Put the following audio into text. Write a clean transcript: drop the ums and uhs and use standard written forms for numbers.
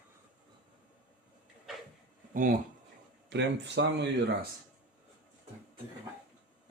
О, прям в самий раз. Так, тримай.